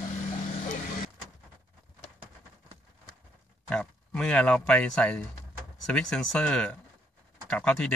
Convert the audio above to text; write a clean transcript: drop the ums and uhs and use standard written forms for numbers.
ครับเมื่อเราไปใส่ สวิตช์เซนเซอร์ กลับเข้าที่